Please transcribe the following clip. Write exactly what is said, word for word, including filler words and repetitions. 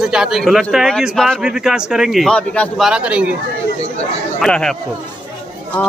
चाहते हैं। तो लगता है कि इस बार भी विकास करेंगे? हाँ, विकास दोबारा करेंगे। है आपको?